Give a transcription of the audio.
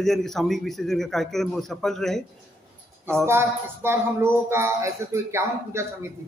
सामूहिक विसर्जन का कार्यक्रम वो सफल रहे। इस बार हम लोगों का ऐसे तो 51 पूजा समिति।